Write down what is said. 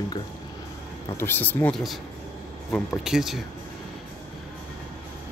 А то все смотрят в М-пакете.